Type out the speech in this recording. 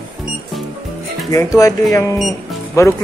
Yang tu ada yang baru.